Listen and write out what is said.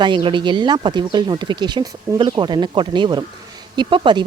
எங்களுடைய எல்லா பதிவுகள் நோட்டிஃபிகேஷன்ஸ் உங்களுக்கு உடனுக்குடனே வரும். இப்போ பதிவு.